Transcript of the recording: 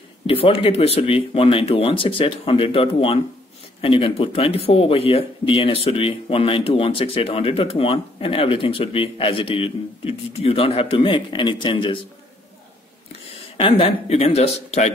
Default gateway should be 192.168.100.1, and you can put 24 over here. DNS should be 192.168.100.1, and everything should be as it is. You don't have to make any changes. And then you can just try.